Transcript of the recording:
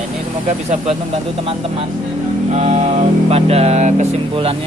Ini semoga bisa buat membantu teman-teman. Pada kesimpulannya.